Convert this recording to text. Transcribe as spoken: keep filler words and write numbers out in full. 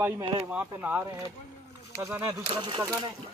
भाई मेरे वहाँ पे नहा रहे हैं, कज़न है, दूसरा भी कज़न है।